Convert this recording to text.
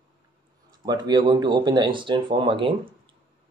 But we are going to open the instant form again.